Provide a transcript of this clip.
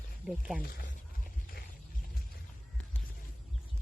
ด้วยกัน